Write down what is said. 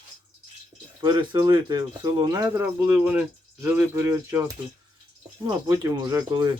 переселити в село Недра, були вони, жили період часу. Ну а потім вже коли